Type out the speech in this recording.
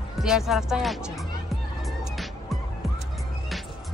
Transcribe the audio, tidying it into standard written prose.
Diğer taraftan yapacağım.